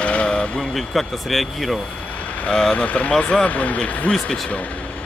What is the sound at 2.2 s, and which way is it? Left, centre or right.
Vehicle, left.